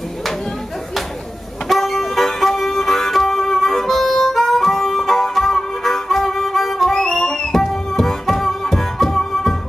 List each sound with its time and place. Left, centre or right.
1.7 s music: centre
6.9 s music: centre
7.5 s music: centre